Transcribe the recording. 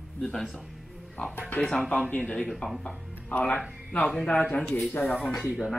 日本手，好，非常方便的一个方法。好，来，那我跟大家讲解一下遥控器的那。